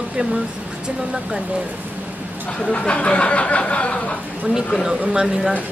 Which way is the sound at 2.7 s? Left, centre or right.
Left.